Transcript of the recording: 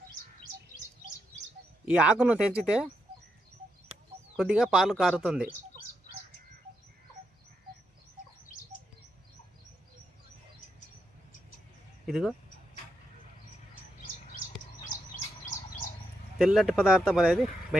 ఈ ఆకును తెంచితే కొద్దిగా పాలు కారుతుంది. ఇదిగో తెల్లటి పదార్థం అనేది.